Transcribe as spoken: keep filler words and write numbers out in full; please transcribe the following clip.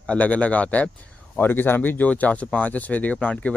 अलग अलग आता है। और किसान भाई जो चार सौ पाँच सफ़ेदी के प्लांट की।